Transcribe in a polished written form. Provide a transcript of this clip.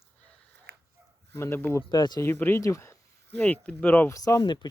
У мене було 5 гібридів. Я їх підбирав сам, не по